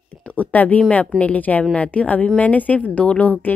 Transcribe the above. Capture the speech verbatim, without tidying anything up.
तो तभी मैं अपने लिए चाय बनाती हूँ। अभी मैंने सिर्फ दो लोगों के।